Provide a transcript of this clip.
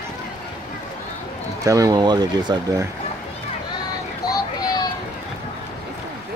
Tell me when Walker gets up there.